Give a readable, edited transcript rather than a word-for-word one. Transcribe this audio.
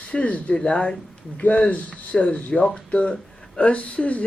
Süzdüler, göz söz yoktu. Özsüz.